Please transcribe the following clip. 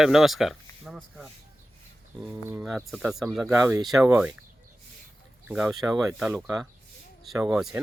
साहेब नमस्कार. नमस्कार. आजचं तर समजा गाव आहे शेवगाव आहे, गाव शेवगाव आहे, तालुका शेवगावच आहे.